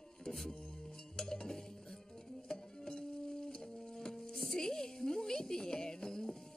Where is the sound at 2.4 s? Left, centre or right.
Left.